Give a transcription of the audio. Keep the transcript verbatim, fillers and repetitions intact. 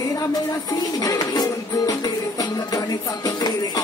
तेरा मेरा सीन है, गोल गोल तेरे संग लगाने साथ तेरे।